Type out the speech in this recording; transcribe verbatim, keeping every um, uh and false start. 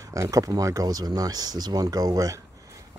And a couple of my goals were nice. There's one goal where